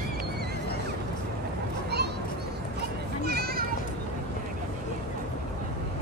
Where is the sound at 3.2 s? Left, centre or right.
Right.